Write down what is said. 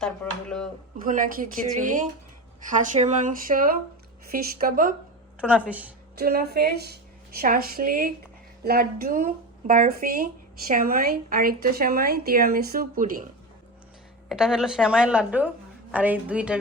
তারপর হলো ভুনা খিচুড়ি, হাঁসের মাংস, fish kebab, tuna fish, tuna fish, shashlik, laddu, barfi, সেমাই, আরেকটা সেমাই, তিরামিসু, পুডিং। এটা হলো সেমাই লাড্ডু, আর এই দুইটা।